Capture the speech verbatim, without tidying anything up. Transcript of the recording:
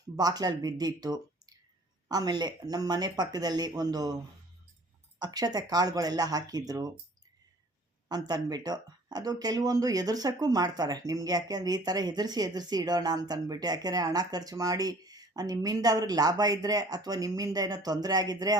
ಬಾಗ್ಲಲ್ಲಿ ಬಿದ್ದಿತ್ತು. ಆಮೇಲೆ ನಮ್ಮ ಮನೆ ಪಕ್ಕದಲ್ಲಿ ಒಂದು ಅಕ್ಷತೆ ಕಾಳುಗಳೆಲ್ಲ ಹಾಕಿದ್ರು ಅಂತಂದ್ಬಿಟ್ಟು ಅದು ಕೆಲವೊಂದು ಹೆದರ್ಸೋಕ್ಕೂ ಮಾಡ್ತಾರೆ ನಿಮ್ಗೆ. ಯಾಕೆಂದರೆ ಈ ಥರ ಹೆದರಿಸಿ ಹೆದರಿಸಿ ಇಡೋಣ ಅಂತಂದ್ಬಿಟ್ಟು. ಯಾಕೆಂದರೆ ಹಣ ಖರ್ಚು ಮಾಡಿ ನಿಮ್ಮಿಂದ ಅವ್ರಿಗೆ ಲಾಭ ಇದ್ದರೆ ಅಥವಾ ನಿಮ್ಮಿಂದ ಏನೋ ತೊಂದರೆ ಆಗಿದ್ದರೆ.